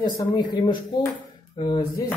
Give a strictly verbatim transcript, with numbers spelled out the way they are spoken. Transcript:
Самих ремешков здесь.